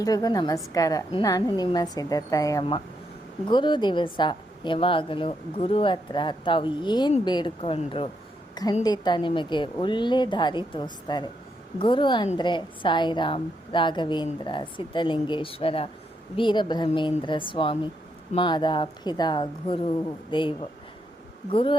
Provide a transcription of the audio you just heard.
ಎಲ್ರಿಗೂ ನಮಸ್ಕಾರ. ನಾನು ನಿಮ್ಮ ಸಿದ್ಧತಾಯಮ್ಮ. ಗುರು ದಿವಸ ಯಾವಾಗಲೂ ಗುರು ಹತ್ರ ತಾವು ಏನು ಬೇಡ್ಕೊಂಡ್ರು ಖಂಡಿತ ನಿಮಗೆ ಒಳ್ಳೆ ದಾರಿ ತೋರಿಸ್ತಾರೆ. ಗುರು ಅಂದರೆ ಸಾಯಿರಾಮ್, ರಾಘವೇಂದ್ರ, ಸಿದ್ಧಲಿಂಗೇಶ್ವರ, ವೀರಬ್ರಹ್ಮೇಂದ್ರ ಸ್ವಾಮಿ, ಮಾದ ಪಿದ ಗುರು ದೇವ. ಗುರು.